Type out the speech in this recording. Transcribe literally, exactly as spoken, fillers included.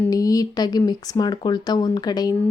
ನೀಟಾಗಿ ಮಿಕ್ಸ್ ಮಾಡ್ಕೊಳ್ತಾ ಒಂದು ಕಡೆಯಿಂದ.